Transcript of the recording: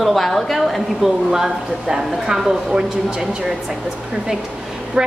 Little while ago, and people loved them. The combo of orange and ginger, it's like this perfect